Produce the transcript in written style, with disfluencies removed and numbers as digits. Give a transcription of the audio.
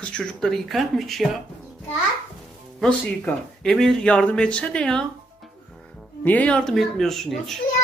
Kız çocukları yıkar mı hiç ya? Yıkar. Nasıl yıkar? Emir, yardım etsene ya. Niye yardım etmiyorsun hiç? Nasıl?